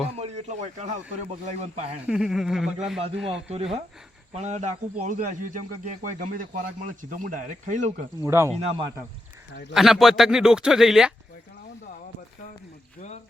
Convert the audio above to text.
મળ્યું એટલે વૈકણ આવતો રહ્યો બગલા ઈવન પાહેણ, બગલાની બાજુમાં આવતો રહ્યો. હા, પણ ડાકુ પોળું જ રાખ્યું છે, એમ કે કોઈ ગમે તે ખોરાક મળે સીધો હું ડાયરેક્ટ ખાઈ લઉં કે મોઢામાં. એના માટે. હા, એટલે અને પતંગની ડોકચો જઈ લ્યા. વૈકણ આવો ને તો આવા બતક, મગર.